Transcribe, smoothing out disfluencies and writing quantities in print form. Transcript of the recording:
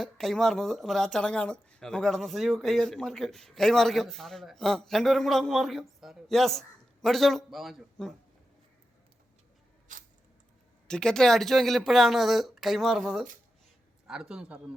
കൈമാറുന്നത്. അന്നേരം ആ ചടങ്ങാണ് നമുക്ക് നടന്നത്. സജീവ് കൈമാറിക്കോ. ആ, രണ്ടുപേരും കൂടെ അങ്ങ് മാറിക്കോ. യെസ്, മേടിച്ചോളൂ. ടിക്കറ്റ് അടിച്ചുവെങ്കിൽ ഇപ്പോഴാണ് അത് കൈമാറുന്നത്. അടുത്തൊന്നും സാറൊന്നും.